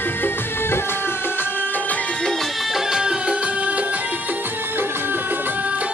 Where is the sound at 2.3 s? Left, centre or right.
Centre.